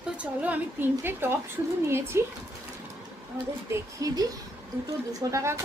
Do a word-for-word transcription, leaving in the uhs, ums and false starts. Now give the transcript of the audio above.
তো চলো, আমি তিনটে টপ শুধু নিয়েছি, আমাদের দেখিয়ে দিই। দুটো দুশো টাকা।